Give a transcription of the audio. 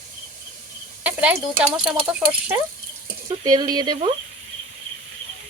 প্রায় 2 চামচের মতো সর্ষে, একটু তেল দিয়ে দেব।